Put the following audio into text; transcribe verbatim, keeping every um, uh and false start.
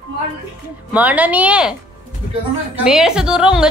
मारना नहीं है, मेरे से दूर रहूंगा।